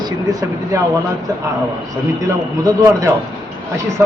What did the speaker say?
शिंदे समितीच्या अहवालाच्या समितीला मुदतवाढ द्यावं अशी.